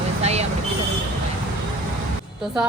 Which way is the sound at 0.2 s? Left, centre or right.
Right.